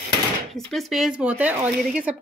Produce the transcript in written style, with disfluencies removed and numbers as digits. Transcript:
इस पर स्पेस बहुत है। और ये देखिए सब।